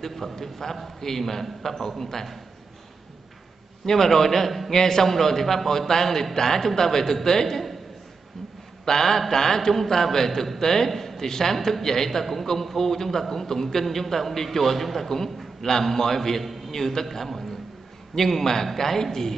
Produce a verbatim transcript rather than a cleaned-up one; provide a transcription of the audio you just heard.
Đức Phật thuyết pháp khi mà pháp hội không tan. Nhưng mà rồi đó, nghe xong rồi thì pháp hội tan thì trả chúng ta về thực tế chứ. Trả, trả chúng ta về thực tế thì sáng thức dậy ta cũng công phu, chúng ta cũng tụng kinh, chúng ta cũng đi chùa, chúng ta cũng làm mọi việc như tất cả mọi người. Nhưng mà cái gì